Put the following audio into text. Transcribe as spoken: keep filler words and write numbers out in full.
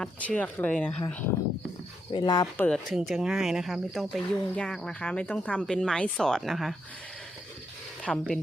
มัดเชือกเลยนะคะ เวลาเปิดถึงจะง่ายนะคะ ไม่ต้องไปยุ่งยากนะคะ ไม่ต้องทำเป็นไม้สอดนะคะ ทำเป็น